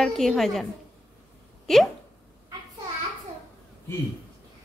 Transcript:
আর কি হয় জান? কি? কি?